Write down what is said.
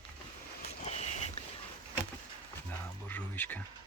Да, буржуєчка.